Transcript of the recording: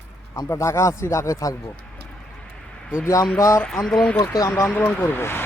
আমরা ঢাকা আছি, ঢাকায় থাকবো। যদি আমরা আন্দোলন করতে হয়, আমরা আন্দোলন করব।